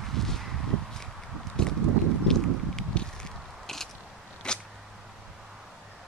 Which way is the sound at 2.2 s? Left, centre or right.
Centre.